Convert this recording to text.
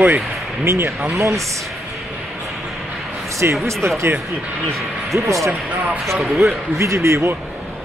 Мини-анонс всей выставки выпустим, чтобы вы увидели его.